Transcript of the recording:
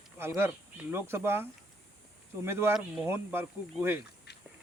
पालघर लोकसभा उमेदवार मोहन बारकू गुहे.